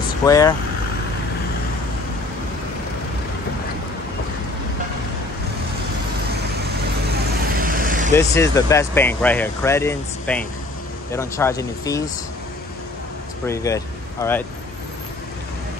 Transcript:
Square. This is the best bank right here, Credence Bank. They don't charge any fees. It's pretty good. All right.